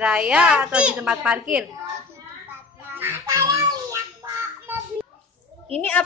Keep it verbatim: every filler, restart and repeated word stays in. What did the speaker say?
Raya atau di tempat parkir? Ini apa?